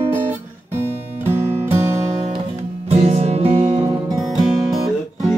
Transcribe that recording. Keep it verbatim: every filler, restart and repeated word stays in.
Isn't it the